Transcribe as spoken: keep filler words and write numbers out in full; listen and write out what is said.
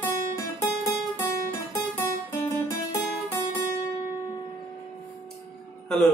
Hello.